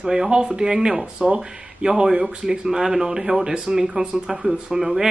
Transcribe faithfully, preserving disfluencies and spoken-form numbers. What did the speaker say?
Vad jag har för diagnoser. Jag har ju också liksom även A D H D, så min koncentrationsförmåga.